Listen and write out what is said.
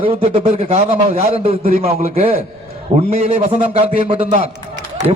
68 பேருக்கு காரணமாக யார் என்று தெரியுமா உங்களுக்கு? உண்மையிலே வசந்தம் கார்த்திகேயன் மட்டும்தான்.